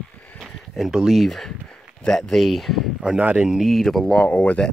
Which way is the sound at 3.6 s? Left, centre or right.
Centre.